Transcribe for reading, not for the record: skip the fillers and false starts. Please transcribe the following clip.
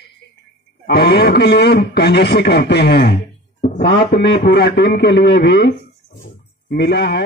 तालियों के लिए कंजूसी करते हैं। साथ में पूरा टीम के लिए भी मिला है।